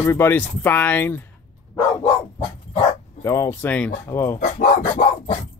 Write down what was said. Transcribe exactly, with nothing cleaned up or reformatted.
Everybody's fine. They're all saying hello.